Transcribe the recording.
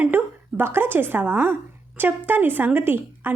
అంటూ బక్రా చేస్తావా? చెప్తా నీ సంగతి. అని.